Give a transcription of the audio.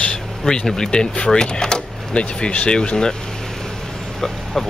Reasonably dent free, needs a few seals and that, but otherwise.